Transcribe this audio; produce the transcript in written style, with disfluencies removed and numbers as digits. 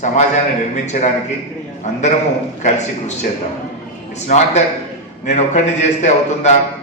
సమాజాన్ని నిర్మించడానికి అందరము కలిసి కృషి చేద్దాం. It's not that నేను ఒక్కడిని చేస్తే అవుతుందా?